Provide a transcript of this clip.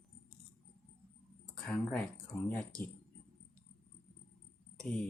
ครั้งแรกของยากิ ที่